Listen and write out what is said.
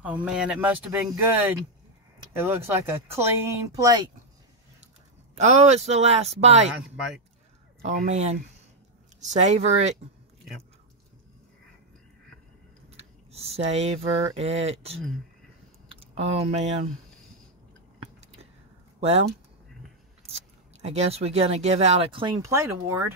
Oh man, it must have been good. It looks like a clean plate. Oh, it's the last bite. Last bite. Oh man. Savor it. Yep. Savor it. Oh man. Well, I guess we're going to give out a clean plate award.